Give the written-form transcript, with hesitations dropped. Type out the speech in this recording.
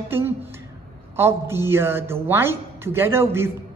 Of the white together with